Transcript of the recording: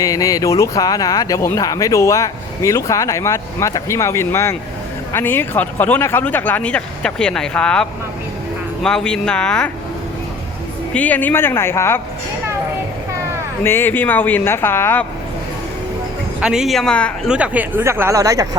นี่ดูลูกค้านะ เดี๋ยวผมถามให้ดูว่ามีลูกค้าไหนมาจากพี่มาวินมั่ง อันนี้ขอโทษนะครับ รู้จักร้านนี้จากเพจไหนครับ มาวินค่ะ มาวินนะ พี่อันนี้มาจากไหนครับ พี่มาวินค่ะ นี่พี่มาวินนะครับ อันนี้เฮียมารู้จักเพจรู้จักร้านเราได้จากใคร